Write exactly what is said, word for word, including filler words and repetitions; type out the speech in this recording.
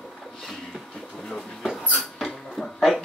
はい。